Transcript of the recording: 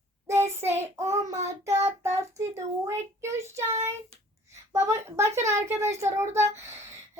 They say, "Oh my God, I see the way you shine." Baba, bakın arkadaşlar, orada.